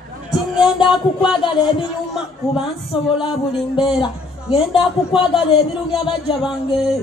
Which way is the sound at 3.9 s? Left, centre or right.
Left.